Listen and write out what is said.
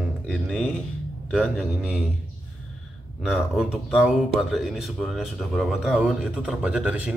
Ini dan yang ini. Nah, untuk tahu baterai ini sebenarnya sudah berapa tahun, itu terbaca dari sini.